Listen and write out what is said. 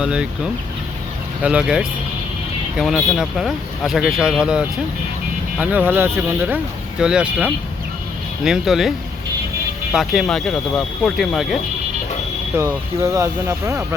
আলাইকুম। Hello guides, কেমন আছেন আপনারা? আশা করি সবাই ভালো আছেন। আমিও ভালো আছি বন্ধুরা। চলে আসলাম নিমতলি পাখি মার্কেট অথবা পোলট্রি মার্কেট। তো কীভাবে আসবেন আপনারা? আপনারা